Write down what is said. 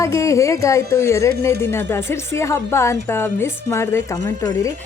ಹಾಗೆ ಹೇಗಾಯಿತು ಎರಡನೇ ದಿನದ ಸಿರ್ಸಿ ಹಬ್ಬ ಅಂತ ಮಿಸ್ ಮಾಡದೆ ಕಮೆಂಟ್ ಹೊಡೀರಿ.